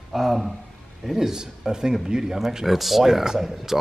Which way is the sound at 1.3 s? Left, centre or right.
Centre.